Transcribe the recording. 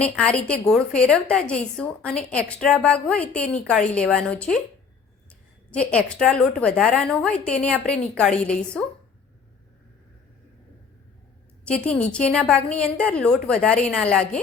અને આ રીતે ગોળ ફેરવતા જઈશું અને એક્સ્ટ્રા ભાગ હોય તે નીકાળી લેવાનો છે. જે એક્સ્ટ્રા લોટ વધારાનો હોય તેને આપણે નીકાળી લઈશું, જેથી નીચેના ભાગની અંદર લોટ વધારે ના લાગે.